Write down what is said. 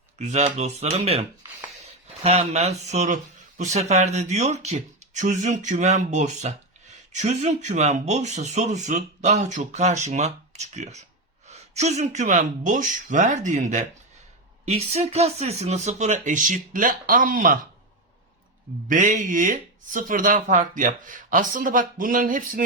Güzel dostlarım benim. Hemen soru. Bu sefer de diyor ki çözüm kümem boşsa. Çözüm kümem boşsa sorusu daha çok karşıma çıkıyor. Çözüm kümem boş verdiğinde x'in katsayısını sıfıra eşitle ama b'yi sıfırdan farklı yap. Aslında bak bunların hepsini